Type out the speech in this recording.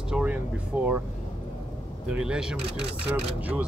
Historian before the relation between Serbs and Jews.